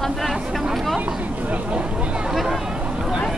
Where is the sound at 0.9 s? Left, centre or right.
Right.